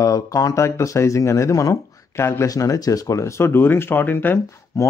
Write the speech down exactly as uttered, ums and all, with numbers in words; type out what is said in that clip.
Contactor sizing అనేది మనం calculation అనేది చేసుకోలేదు. So during starting time.